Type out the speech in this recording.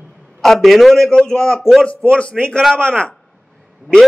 આ બહેનોને કહું છું, આવા કોર્સ ફોર્સ નહીં કરાવવાના. બે.